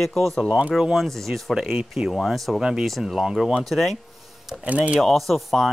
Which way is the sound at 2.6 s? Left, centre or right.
Centre.